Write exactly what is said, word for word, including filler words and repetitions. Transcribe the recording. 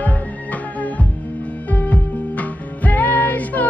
Wär ich wohl.